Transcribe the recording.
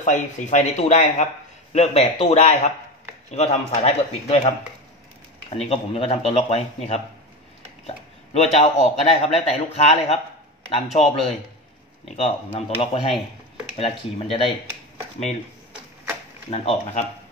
ไฟสีไฟในตู้ได้นะครับ เลือกแบบตู้ได้ครับ นี่ก็ทำฝาท้ายเปิดปิดด้วยครับ อันนี้ก็ผมก็ทำตัวล็อกไว้นี่ครับ หรือว่าจะเอาออกก็ได้ครับ แล้วแต่ลูกค้าเลยครับ ตามชอบเลย นี่ก็ผมทำตัวล็อกไว้ให้ เวลาขี่มันจะได้ไม่ นั่นออกนะครับ